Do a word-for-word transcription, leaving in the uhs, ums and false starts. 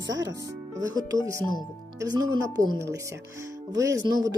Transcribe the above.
Зараз ви готові знову. Ви знову наповнилися, ви знову.